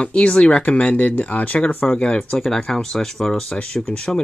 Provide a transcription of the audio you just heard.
Easily recommended. Check out our photo gallery at flickr.com/photos/you can show me.